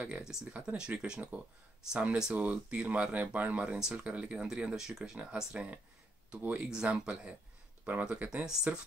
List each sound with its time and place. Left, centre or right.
0.2 s speech: centre